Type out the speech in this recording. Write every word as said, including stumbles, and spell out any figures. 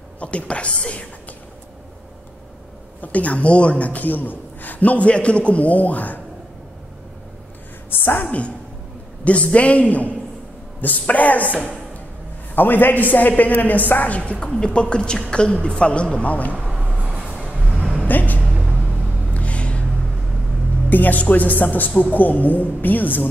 Não tem prazer naquilo. Não tem amor naquilo. Não vê aquilo como honra. Sabe? Desdenham, desprezam. Ao invés de se arrepender da mensagem, ficam depois criticando e falando mal ainda. Entende? Tem as coisas santas por comum, pisam.